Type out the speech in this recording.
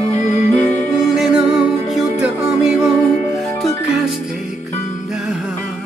胸のよどみを溶かしていくんだ。